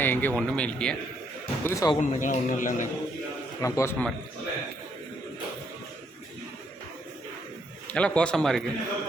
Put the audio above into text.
எங்கேயும் ஒன்றுமே இல்லையே. புதுசாக ஓப்பன் பண்ணிக்கலாம், ஒன்றும் இல்லைன்னு. எல்லாம் கோசமாக இருக்குது, எல்லாம் கோசமாக இருக்குது.